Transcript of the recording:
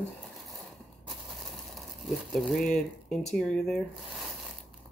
With the red interior there.